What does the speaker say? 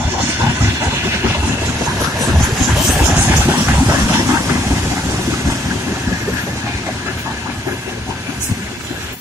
(no speech)